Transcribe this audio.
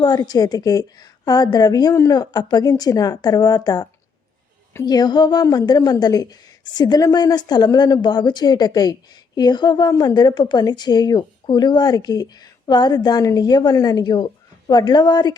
వారి చేతికి ఆ ద్రవ్యమును అప్పగించిన తరువాత యెహోవా మందిరమందలి శిథిలమైన స్థలములను బాగుచేయుటకై యెహోవా మందిరపు పని చేయు కూలివారికి వారు దానినియ్యవలెననియు, వడ్లవారికి.